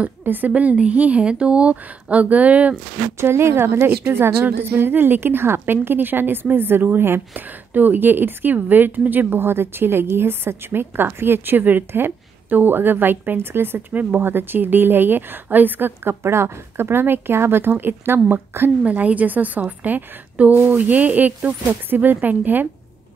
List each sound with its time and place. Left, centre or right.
0.0 s a woman's voice: right
3.2 s a woman's voice: right
16.2 s a woman's voice: right
18.8 s a woman's voice: right